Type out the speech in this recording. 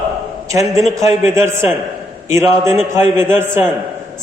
Kendini kaybedersen, iradeni kaybedersen,